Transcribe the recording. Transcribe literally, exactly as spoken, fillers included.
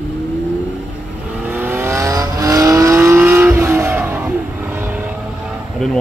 I didn't